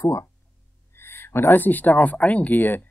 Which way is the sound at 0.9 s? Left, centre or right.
Left.